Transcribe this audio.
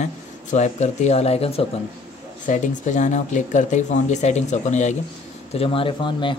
Swipe करते ही all icons open, settings पे जाना है और क्लिक करते ही फ़ोन की सेटिंग्स ओपन हो जाएगी। तो जो हमारे फ़ोन में।